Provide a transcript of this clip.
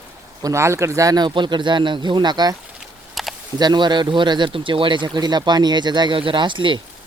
पण आलकड जाणं पलकड जाणं घेऊ नका. जनावरं ढोरं जर तुमच्या वड्याच्या कडीला पाणी यायच्या जागेवर जर असले.